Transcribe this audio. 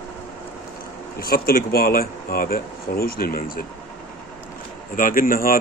الخط اللي قباله هذا خروج للمنزل. إذا قلنا هذا.